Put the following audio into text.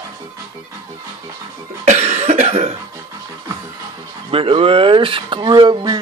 Ved du hvad, Scrubby?